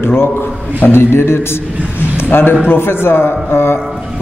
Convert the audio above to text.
Rock, and he did it. And Professor